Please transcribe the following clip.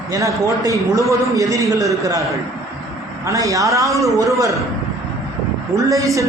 ஏன்னா கோட்டை முழுவதும் எதிரிகள் இருக்கிறார்கள். ஆனால் யாராவது ஒருவர் உள்ளே செல்ல.